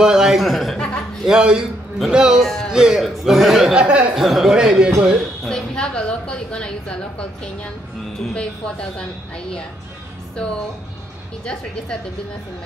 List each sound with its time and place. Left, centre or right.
0.0 s speech: centre
0.7 s chuckle: centre
1.2 s a man's voice: centre
3.8 s a man's voice: centre
4.1 s a man's voice: centre
5.5 s a woman's voice: centre
11.4 s a woman's voice: centre